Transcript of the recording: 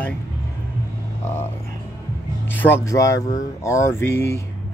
Truck driver, RV.